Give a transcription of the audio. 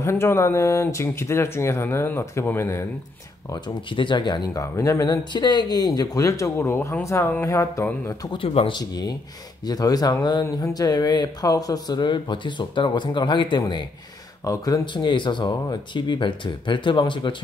현존하는 지금 기대작 중에서는 어떻게 보면은 조금 기대작이 아닌가. 왜냐면은 티렉이 이제 고질적으로 항상 해왔던 토크튜브 방식이 이제 더 이상은 현재의 파업 소스를 버틸 수 없다라고 생각을 하기 때문에 그런 층에 있어서 TV 벨트 방식을